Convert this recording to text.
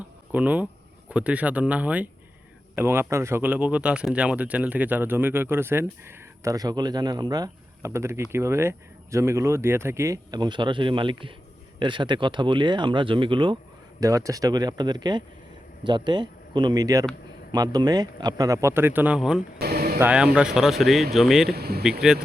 কোনো ক্ষতির সাধন না হয়। এবং আপনারা সকলে অবগত আছেন যে আমাদের চ্যানেল থেকে যারা জমি ক্রয় করেছেন তারা সকলে জানেন আমরা আপনাদেরকে কীভাবে জমিগুলো দিয়ে থাকি এবং সরাসরি মালিকের সাথে কথা বলিয়ে আমরা জমিগুলো দেওয়ার চেষ্টা করি আপনাদেরকে, যাতে কোনো মিডিয়ার মাধ্যমে আপনারা প্রতারিত না হন। তাই আমরা সরাসরি জমির বিক্রেতা।